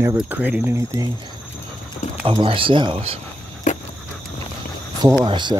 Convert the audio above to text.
Never created anything of ourselves, for ourselves.